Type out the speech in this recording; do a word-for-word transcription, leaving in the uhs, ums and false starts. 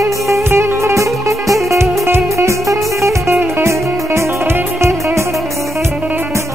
(no speech)